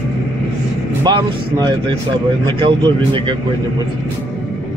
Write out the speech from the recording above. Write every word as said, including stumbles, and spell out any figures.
Бамс на этой самой, на колдобине какой-нибудь.